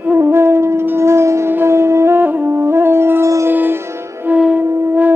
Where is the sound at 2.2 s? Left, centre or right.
Right.